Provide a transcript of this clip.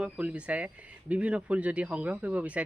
ফুল বিচাৰে, বিভিন্ন ফুল যদি সংগ্ৰহ কৰিব বিচাৰে।